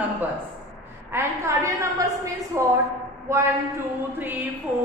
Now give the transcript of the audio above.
Numbers. And cardinal numbers means what? 1, 2, 3, 4.